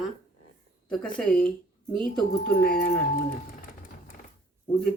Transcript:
तर कसं आहे, मी इथं गुंतून नाही जाणार म्हणलं तुला. उद्या.